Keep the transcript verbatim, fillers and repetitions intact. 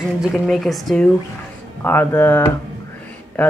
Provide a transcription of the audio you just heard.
You can make us do are the are